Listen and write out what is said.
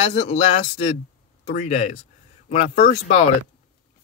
Hasn't lasted 3 days. When I first bought it,